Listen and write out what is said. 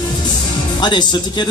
Adesso ti chiedo.